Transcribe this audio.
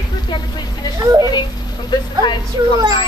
Spezielles medizinisches Training und wissen halt, sie kommen rein.